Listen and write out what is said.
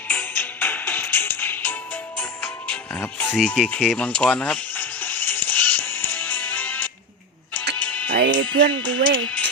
นะครับ CKK มังกรนะครับ ไอ้เพื่อนกูเว้ย